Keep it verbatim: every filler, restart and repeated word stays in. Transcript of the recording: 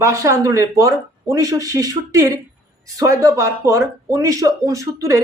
ভাষা আন্দোলনের পর উনিশশো ছেষট্টির ছয় দফার পর উনিশশো উনসত্তরের।